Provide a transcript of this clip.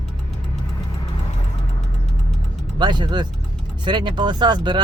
Бачите, тут середня полоса збирає.